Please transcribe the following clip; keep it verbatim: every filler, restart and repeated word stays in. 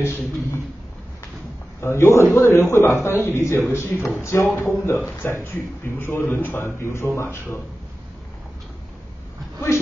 是意义。呃，有很多的人会把翻译理解为是一种交通的载具，比如说轮船，比如说马车。为什